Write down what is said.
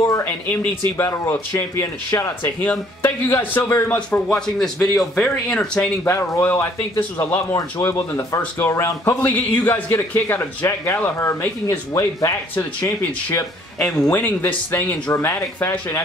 And MDT Battle Royal champion. Shout out to him. Thank you guys so very much for watching this video. Very entertaining Battle Royal. I think this was a lot more enjoyable than the first go around. Hopefully you guys get a kick out of Jack Gallagher making his way back to the championship and winning this thing in dramatic fashion.